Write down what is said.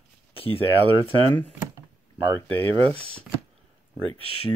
Keith Atherton, Mark Davis, Rick.